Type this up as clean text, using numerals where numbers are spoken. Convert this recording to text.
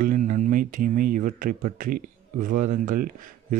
நன்மை தீமை இவற்றைப் பற்றி விவாதங்கள்.